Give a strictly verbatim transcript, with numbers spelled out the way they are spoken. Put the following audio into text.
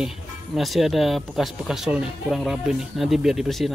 Masih ada bekas-bekas sol nih, kurang rapi nih. Nanti biar dibersihin.